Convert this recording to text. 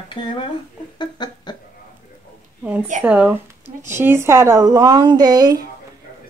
And so she's had a long day.